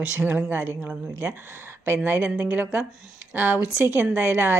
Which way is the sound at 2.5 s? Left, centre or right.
Centre.